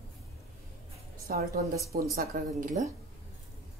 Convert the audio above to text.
Salt ಒಂದು spoon ಸಾಕಾಗಂಗಿಲ್ಲ.